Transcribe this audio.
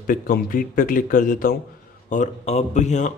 पे कंप्लीट पे क्लिक कर देता हूँ और अब यहाँ।